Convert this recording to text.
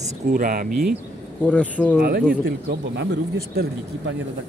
Z kurami. Kury są Ale nie tylko, bo mamy również perliki, panie redaktorze.